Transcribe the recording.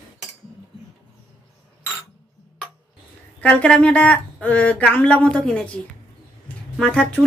কালকের আমি একটা গামলা মতো কিনেছি, মাথার চুল।